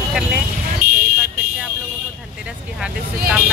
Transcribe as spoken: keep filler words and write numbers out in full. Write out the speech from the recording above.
कर लें। तो एक बार फिर से आप लोगों को धनतेरस की हार्दिक शुभकामनाएं।